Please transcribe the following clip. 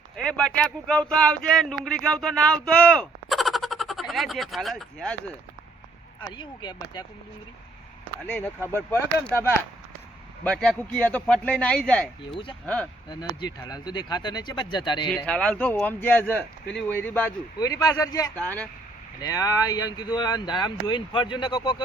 એ બટાકુ કહું તો આવજે ને ડુંગળી કહું તો ના આવતો. અરે જેઠાલાલ જ્યાં છે. અરે હું કે બટાકું ને ડુંગળી? અલે એને ખબર પડે કેમ તાબા બટાકુ કીયા તો ફટ લઈને આવી જાય. એવું છે? હા. અને જેઠાલાલ તો દેખાતા નહીં છે, બસ જતા રહે. જેઠાલાલ તો ઓમ જ્યાં છે પેલી ઓયરી બાજુ. કોઈની પાછળ છે? તાને. એટલે આ એમ કીધું અંધારામ જોઈને ફરજો ને કોક.